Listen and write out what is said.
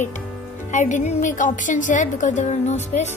I didn't make options here because there were no space.